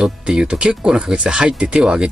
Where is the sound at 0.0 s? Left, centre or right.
Right.